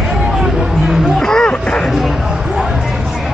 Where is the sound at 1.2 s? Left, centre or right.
Centre.